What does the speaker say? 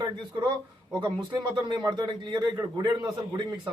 తీసుకురో ఒక ముస్లిం అతను మేము మాట్లాడడం క్లియర్. ఇక్కడ గుడి ఉంది, అసలు గుడికి మీకు.